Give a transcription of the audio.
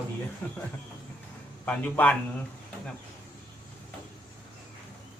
ดี ปัจจุบันนะครับ